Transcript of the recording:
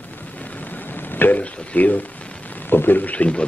Το ένα στο θείο, ο πύργος στον.